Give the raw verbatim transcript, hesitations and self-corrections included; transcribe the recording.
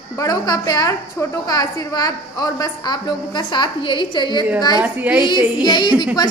बड़ों का प्यार, छोटों का आशीर्वाद और बस आप लोगों का साथ यही चाहिए। बस यही चाहिए। यही रिक्वेस्ट।